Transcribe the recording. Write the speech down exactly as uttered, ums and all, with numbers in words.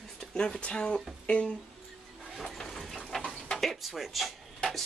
Novotel in Ipswich. It's